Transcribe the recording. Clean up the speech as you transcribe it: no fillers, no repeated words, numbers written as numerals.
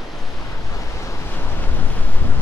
(no speech)